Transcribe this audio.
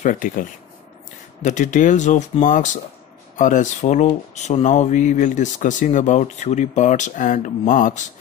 Practical. The details of marks are as follow. So now we will discussing about theory parts and marks.